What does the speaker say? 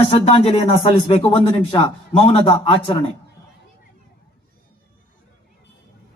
ಶ್ರದ್ಧಾಂಜಲಿಯನ್ನ ಸಲ್ಲಿಸಬೇಕು. ಒಂದು ನಿಮಿಷ ಮೌನದ ಆಚರಣೆ.